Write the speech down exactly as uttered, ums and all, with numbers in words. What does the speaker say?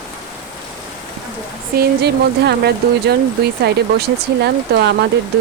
সিএনজির মধ্যে আমরা দুইজন দুই সাইডে বসেছিলাম, তো আমাদের।